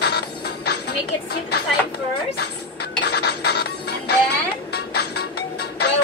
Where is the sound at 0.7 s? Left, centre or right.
Left.